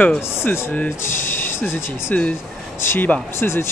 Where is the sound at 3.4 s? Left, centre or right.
Left.